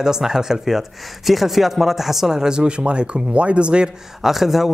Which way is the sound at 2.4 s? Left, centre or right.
Centre.